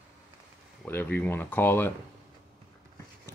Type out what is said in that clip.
whatever you want to call it.